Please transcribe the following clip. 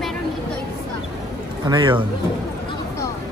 Meron dito isa. Ano yun? Ito.